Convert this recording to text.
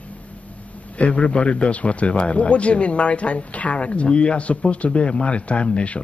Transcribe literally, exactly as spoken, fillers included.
Everybody does whatever I like. What do you mean maritime character? We are supposed to be a maritime nation.